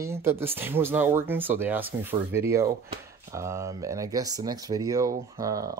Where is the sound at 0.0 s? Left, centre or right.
Centre.